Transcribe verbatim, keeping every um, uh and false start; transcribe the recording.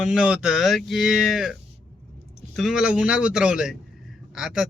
म्हणणं होतं की तुम्ही मला उन्हात उतरवलंय, आता.